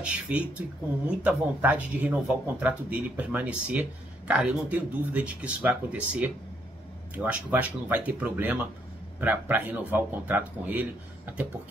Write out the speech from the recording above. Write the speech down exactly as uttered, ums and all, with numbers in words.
Satisfeito e com muita vontade de renovar o contrato dele e permanecer. Cara, eu não tenho dúvida de que isso vai acontecer. Eu acho que o Vasco não vai ter problema para renovar o contrato com ele, até porque